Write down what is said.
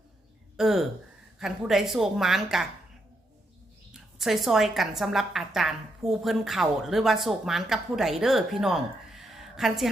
เออ คันผู้ใดโชคหมานกะซอยๆ กันสำหรับอาจารย์ผู้เพิ่นเข้าหรือว่าโชคหมานกับผู้ใดเด้อพี่น้อง คันสิ